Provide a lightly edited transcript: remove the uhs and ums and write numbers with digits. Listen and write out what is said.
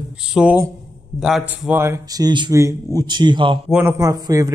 So that's why Shisui Uchiha, one of my favorite.